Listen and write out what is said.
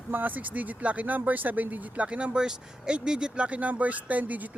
Mga 6-digit lucky numbers, 7-digit lucky numbers, 8-digit lucky numbers, 10-digit.